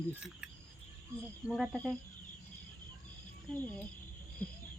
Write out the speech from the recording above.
मग आता काय? काय नाही.